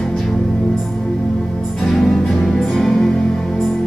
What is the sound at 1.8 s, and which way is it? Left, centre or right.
Music, centre.